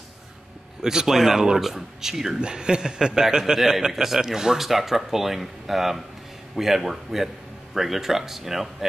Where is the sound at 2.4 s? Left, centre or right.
Right.